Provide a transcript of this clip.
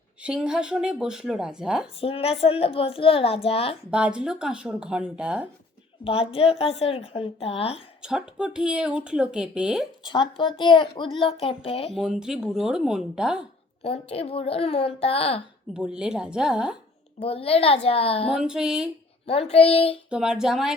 সিংহাসনে বসল রাজা। সিংহাসনে বসলো রাজা। বাজল কাঁসর ঘণ্টা। বাজলো কাসর ঘন্টা। ছটপটিয়ে উঠল কেঁপে। ছটপটিয়ে উঠল কেঁপে। মন্ত্রী বুড়োর মনটা। মন্ত্রী বুড়োর মনটা। বললে রাজা। বললে রাজা। মন্ত্রী, মন্ত্রী, তোমার জামায়।